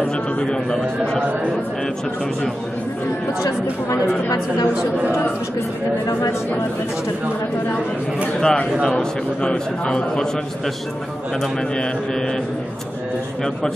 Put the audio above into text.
Dobrze to wygląda właśnie przed tą zimą. Podczas zgrupowania w Chorwacji udało się odpocząć, troszkę zregenerować, naładować jeszcze akumulatora. No tak, udało się trochę odpocząć. Też wiadomo, nie odpocząć.